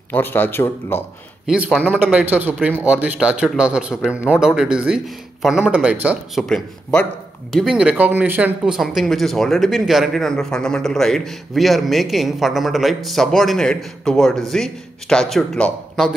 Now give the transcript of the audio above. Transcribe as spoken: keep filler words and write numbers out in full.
Or statute law. Is fundamental rights are supreme or the statute laws are supreme? No doubt it is the fundamental rights are supreme. But giving recognition to something which is already been guaranteed under fundamental right, we are making fundamental rights subordinate towards the statute law. Now